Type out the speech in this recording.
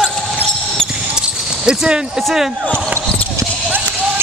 It's in, it's in.